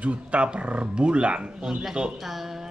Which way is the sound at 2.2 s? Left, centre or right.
Centre.